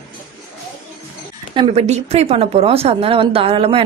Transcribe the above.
நம்ம இப்போ deep fry பண்ண போகிறோம். ஸோ அதனால் வந்து தாராளமாக.